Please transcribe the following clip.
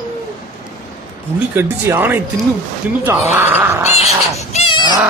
புலி கடிச்சு யானை தின்னுட்டான்.